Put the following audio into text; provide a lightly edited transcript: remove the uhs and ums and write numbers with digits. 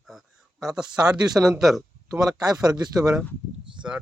बरं, आता 60 दिवसानंतर तुम्हाला काय फरक दिसतोय बरं? 60.